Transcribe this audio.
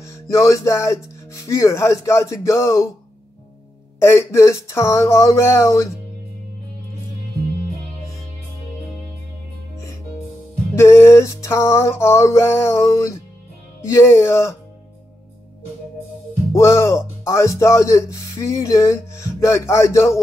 Knows that fear has got to go at this time around. This time around, yeah. Well, I started feeling like I don't